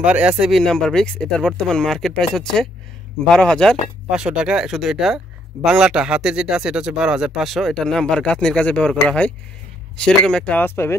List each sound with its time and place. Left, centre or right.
0.0 s speech: right
0.6 s speech: centre
4.1 s speech: centre
7.4 s speech: centre
7.7 s speech: centre
10.6 s speech: left